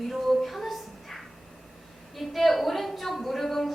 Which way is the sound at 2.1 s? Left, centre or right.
Centre.